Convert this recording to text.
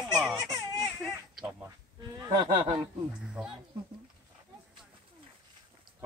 Toma. Toma.